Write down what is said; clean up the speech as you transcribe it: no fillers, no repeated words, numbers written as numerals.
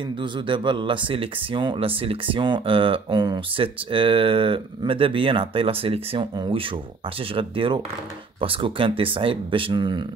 ندوزو دابا la sélection en 7. ماذا بيا نعطي la sélection en 8 chevaux. عرفتي اش غديروا؟ Parce que quinté صعيب باش.